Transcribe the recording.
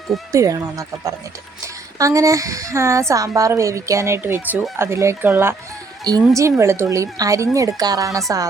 കുപ്പി വേണമെന്നൊക്കെ പറഞ്ഞിട്ട്. അങ്ങനെ സാമ്പാർ വേവിക്കാനായിട്ട് വെച്ചു. അതിലേക്കുള്ള ഇഞ്ചിയും വെളുത്തുള്ളിയും അരിഞ്ഞെടുക്കാറാണ്.